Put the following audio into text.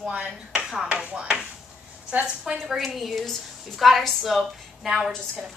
1, comma 1. So that's the point that we're going to use. We've got our slope. Now we're just going to